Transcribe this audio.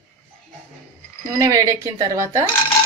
నూనె వేడెక్కిన తర్వాత